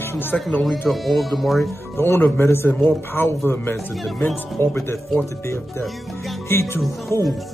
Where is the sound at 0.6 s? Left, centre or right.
Centre.